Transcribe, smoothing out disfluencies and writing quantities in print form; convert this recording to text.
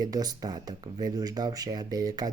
Достаток, вынуждавший американцев.